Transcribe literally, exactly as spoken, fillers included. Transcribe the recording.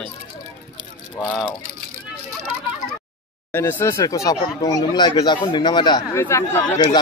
वाव, नोंसोर सोरखौ सापर्ट दं होनदोंमोनलाय? गोजाखौ होनदों नामा दा? गोजा।